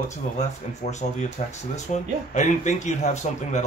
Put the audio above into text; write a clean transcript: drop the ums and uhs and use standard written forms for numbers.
To the left and force all the attacks to this one? Yeah. I didn't think you'd have something that